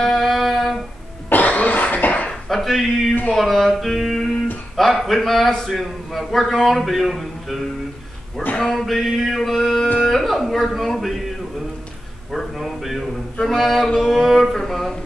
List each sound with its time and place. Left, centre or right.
0.0 s music: centre
1.3 s cough: left
2.4 s a man's voice: centre
12.3 s a man's voice: centre